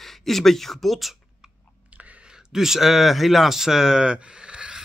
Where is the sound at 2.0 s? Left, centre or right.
Right.